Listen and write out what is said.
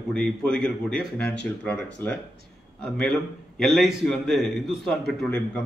இப்போதைக்கு இருக்கக்கூடிய ஃபினான்ஷியல் ப்ராடக்ட்ஸில். மேலும் எல்ஐசி வந்து இந்துஸ்தான் பெட்ரோலியம்.